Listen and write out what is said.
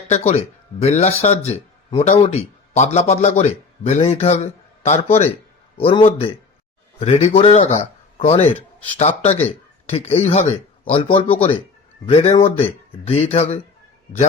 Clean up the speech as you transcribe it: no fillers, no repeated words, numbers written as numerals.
একটা করে বেলনার সাহায্যে মোটামুটি পাতলা পাতলা করে বেলে নিতে হবে। তারপরে ওর মধ্যে রেডি করে রাখা কর্নের স্টাফটাকে ঠিক এইভাবে অল্প অল্প করে ব্রেডের মধ্যে দিয়ে দিতে হবে।